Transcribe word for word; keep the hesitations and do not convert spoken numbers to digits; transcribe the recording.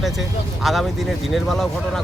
ঘটেছে, আগামী দিনে দিনের বেলাও ঘটনা।